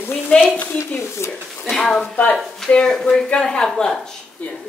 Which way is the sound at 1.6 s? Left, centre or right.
Centre.